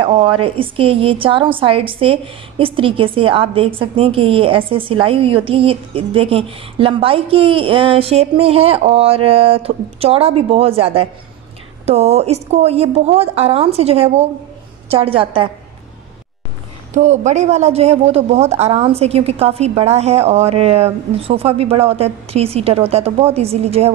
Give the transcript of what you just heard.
और इसके ये चारों साइड से इस तरीके से आप देख सकते हैं कि ये ऐसे सिलाई हुई होती है। ये देखें लंबाई की शेप में है और चौड़ा भी बहुत ज़्यादा है, तो इसको ये बहुत आराम से जो है वो चढ़ जाता है। तो बड़े वाला जो है वो तो बहुत आराम से, क्योंकि काफ़ी बड़ा है और सोफ़ा भी बड़ा होता है, 3 सीटर होता है, तो बहुत इजीली जो है।